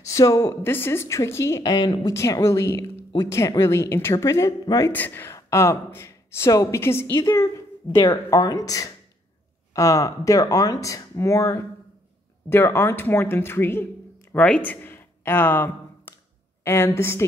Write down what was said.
So this is tricky, and we can't really interpret it, right? So because either there aren't more than three, right? And the